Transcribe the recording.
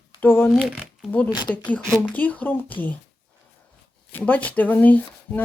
То вони будуть такі хрумкі-хрумкі. Бачите, вони.